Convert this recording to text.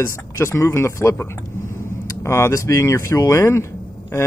Just moving the flipper. This being your fuel in.